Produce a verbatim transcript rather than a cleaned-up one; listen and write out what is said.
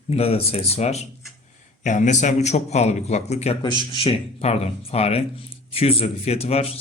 Bunda da ses var. Yani mesela bu çok pahalı bir kulaklık. Yaklaşık şey, pardon, fare. iki yüz lira bir fiyatı var.